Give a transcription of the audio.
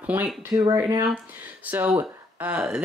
point to right now. So